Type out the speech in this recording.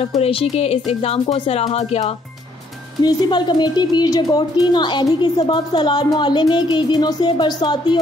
कुरैशी के इस इकदाम को सराहा गया। म्यूनिसिपल कमेटी पीर जगोट की नाअहली के सबब सलार मोहल्ले में कई दिनों से बरसाती।